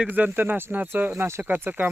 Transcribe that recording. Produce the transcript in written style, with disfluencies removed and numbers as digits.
जंतनाशकाचं काम.